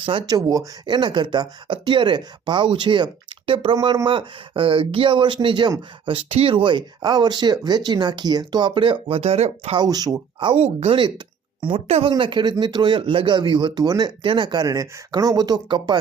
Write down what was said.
સાચવવો એના કરતાં અત્યારે ભાવ છે તે પ્રમાણમાં ગયા વર્ષની જેમ સ્થિર હોય, આ વર્ષે વેચી નાખીએ તો આપણે વધારે ફાવશું. આવું ગણિત મોટાભાગના ખેડૂત મિત્રોએ લગાવ્યું હતું અને તેના કારણે ઘણો બધો કપાસ.